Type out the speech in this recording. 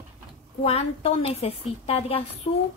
Cuánto necesita de azúcar.